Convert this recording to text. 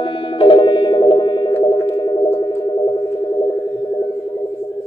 (no speech)